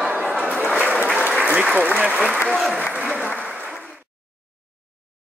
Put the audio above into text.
Mikro unempfindlich.